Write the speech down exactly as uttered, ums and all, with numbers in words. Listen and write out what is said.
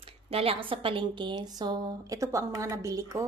Galing ako sa palengke. So, ito po ang mga nabili ko.